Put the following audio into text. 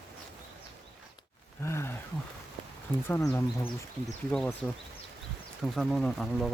아이고, 등산을 한번 하고 싶은데 비가 와서 등산로는 안 올라가.